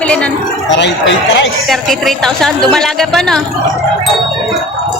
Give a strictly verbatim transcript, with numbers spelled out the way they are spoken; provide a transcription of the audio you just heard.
Bili nun? thirty-three. thirty-three thousand. Dumalaga pa, no?